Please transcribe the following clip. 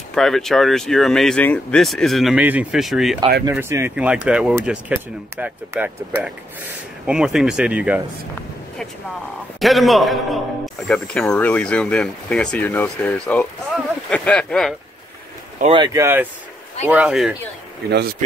Private charters, you're amazing. This is an amazing fishery. I've never seen anything like that where we're just catching them back to back to back. One more thing to say to you guys. Catch them all. Catch them all. I got the camera really zoomed in. I think I see your nose hairs. Oh. All right, guys. We're out here. Your nose is peeling.